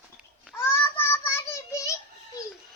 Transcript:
ও বাবা রে।